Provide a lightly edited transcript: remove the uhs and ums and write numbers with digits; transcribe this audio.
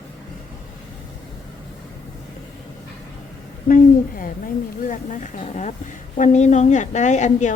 ไม่มีแผลไม่มีเลือดนะครับ วันนี้น้องอยากได้อันเดียว